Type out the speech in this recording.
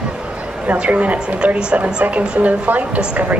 Now 3 minutes and 37 seconds into the flight, Discovery.